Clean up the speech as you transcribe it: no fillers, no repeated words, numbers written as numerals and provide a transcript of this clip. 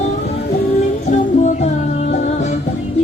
ลิ้นชมบัวบาน